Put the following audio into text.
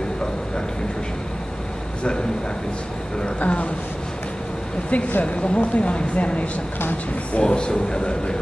Of Active Nutrition? Is that in the packets that are? I think so. There's a whole thing on examination of conscience. Well, so we have that later.